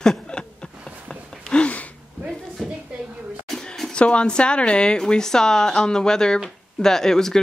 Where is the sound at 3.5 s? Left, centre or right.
Centre.